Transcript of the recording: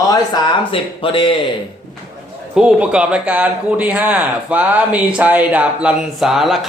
130 พอดี คู่ประกอบรายการคู่ที่ 5 ฟ้ามีชัยดาบลันสารค